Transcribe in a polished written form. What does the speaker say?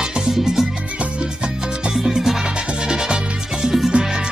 (no speech)